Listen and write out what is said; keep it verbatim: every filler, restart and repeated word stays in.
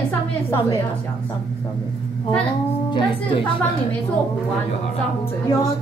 上面上面要小，上上面。但但是芳芳你没做壶啊，你怎么知道壶嘴？有啊。